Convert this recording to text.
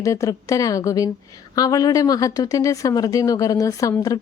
തൃപ്തരാകുവിൻ. അവളുടെ മഹത്വത്തിന്റെ സമൃദ്ധി നുകർന്ന്.